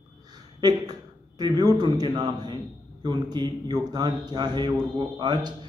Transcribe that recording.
एक ट्रिब्यूट उनके नाम है कि उनकी योगदान क्या है और वो आज।